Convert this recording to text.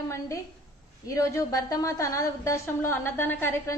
అండి. ఈరోజు భరతమాత అనాథ వృద్ధాశ్రమంలో అన్నదాన కార్యక్రమం.